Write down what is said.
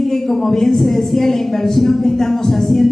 Que, como bien se decía, la inversión que estamos haciendo.